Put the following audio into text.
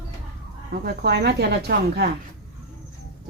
เอาค่อยๆมาเทียละช่องค่ะ